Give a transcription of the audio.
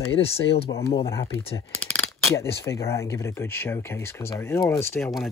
It is sealed, but I'm more than happy to get this figure out and give it a good showcase, because in all honesty, I want to